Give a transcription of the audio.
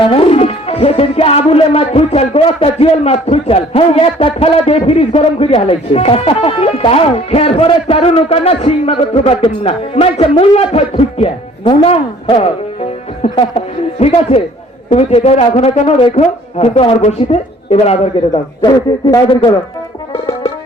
সেদিনকে আবুলে মাছ থুইচাল গো, একটা জিওল মাছ থুইচাল, একটা ঠেলা দিয়ে ফ্রিজ গরম করে হালাইছে। তাও? এরপরে চারু নৌকা না সিং মাগো থুবা দিম না, মানছে মুল্লা থই থুকিয়া। মুলা? হ্যাঁ। ঠিক আছে, তুমি যেটাই রাখো না কেন রেখো, কিন্তু আমার বসিতে এবার আধার কেটে দাও। তাড়াতাড়ি করো।